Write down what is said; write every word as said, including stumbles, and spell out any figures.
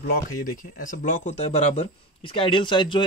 Block है, ये देखिए ऐसा ब्लॉक होता है बराबर। इसका आइडियल साइज जो है।